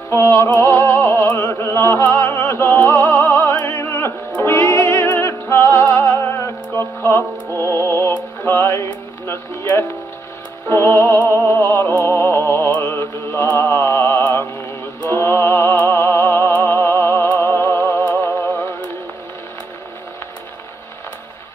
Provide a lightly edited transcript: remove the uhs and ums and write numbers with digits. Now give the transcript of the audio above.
For auld lang syne, we'll tak a cup o' kindness yet, for auld lang syne.